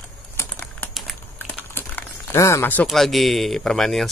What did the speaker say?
Nah, masuk lagi permainan yang